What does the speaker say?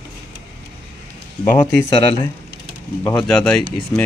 बहुत ही सरल है, बहुत ज़्यादा इसमें।